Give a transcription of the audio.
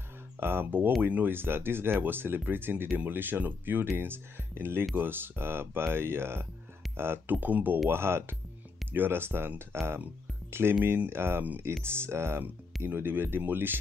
But what we know is that this guy was celebrating the demolition of buildings in Lagos by Tokunbo Wahab. You understand? Claiming it's you know, they were demolishing.